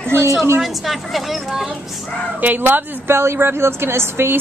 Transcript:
He runs back for belly rubs. Yeah, he loves his belly rubs. He loves getting his face.